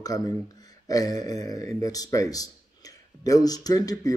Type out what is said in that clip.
Coming in that space. Those 20 people.